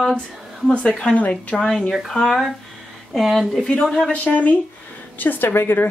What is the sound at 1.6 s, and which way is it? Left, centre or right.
Speech, centre.